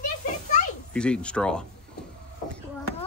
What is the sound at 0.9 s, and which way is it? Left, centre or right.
Speech, centre.